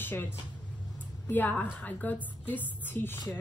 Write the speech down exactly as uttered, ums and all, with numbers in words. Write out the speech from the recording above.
Shirt. Yeah, I got this t-shirt.